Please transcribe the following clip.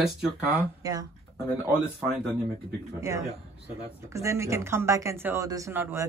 Test your car. Yeah. And when all is fine, then you make a big trip. Yeah. Yeah. So that's the Because then we can come back and say, oh, this is not working.